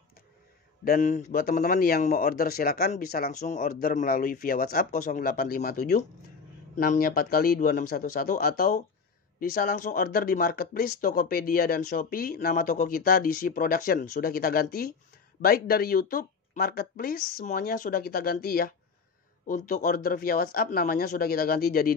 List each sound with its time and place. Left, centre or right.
0.8 s speech: left